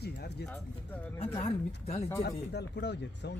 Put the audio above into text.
ಅಂತ ಆರು ಮಿತ್ ದಾಲ ಇಜ್ಜತಿ. ದಾಲ ಪುಡವು ಸೌಂಡ್.